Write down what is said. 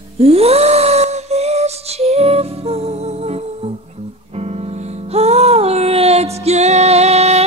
Love is cheerful, or it's gay.